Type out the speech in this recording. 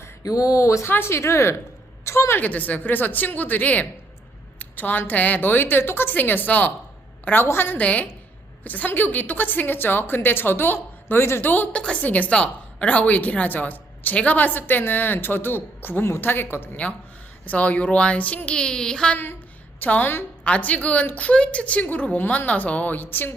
요 사실을 처음 알게 됐어요. 그래서 친구들이 저한테 너희들 똑같이 생겼어 라고 하는데, 그쵸? 3개국이 똑같이 생겼죠. 근데 저도 너희들도 똑같이 생겼어 라고 얘기를 하죠. 제가 봤을 때는 저도 구분 못 하겠거든요. 그래서 이러한 신기한 점, 아직은 쿠웨이트 친구를 못 만나서 이 친구.